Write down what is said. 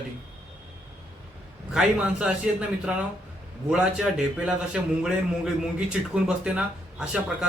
काही माणसं अशी आहेत ना मित्रांनो, गुळाच्या ढेपेला जशा मुंगळे मुंगी मुंगी चिटकून बसते ना, अशा प्रकार.